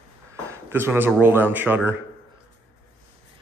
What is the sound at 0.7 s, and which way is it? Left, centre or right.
Speech, centre.